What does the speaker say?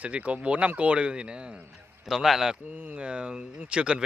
Thế thì có 4 5 cô đây còn gì nữa. Tóm lại là cũng chưa cần.